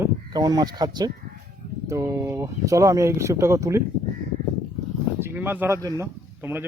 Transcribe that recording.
কেমন মাছ খাচ্ছে। তো চলো আমি এই ছিপটাকেও তুলি। চিংড়ি মাছ ধরার জন্য তোমরা যে